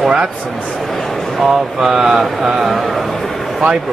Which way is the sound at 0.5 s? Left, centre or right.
Left.